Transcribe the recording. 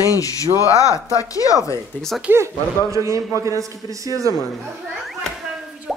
Tem jogo. Ah, tá aqui, ó, velho. Tem isso aqui. Bora dar um videogame pra uma criança que precisa, mano. Aham, bora dar um videogame.